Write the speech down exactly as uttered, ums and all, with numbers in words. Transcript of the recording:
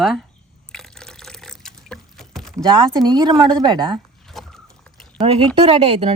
ಜಾಸ್ತಿ ನೀರು ಮಾಡೋದು ಬೇಡ. ನೋಡಿ, ಹಿಟ್ಟು ರೆಡಿ ಆಯ್ತು ನೋಡಿ.